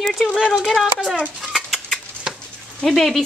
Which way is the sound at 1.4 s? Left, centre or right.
Centre.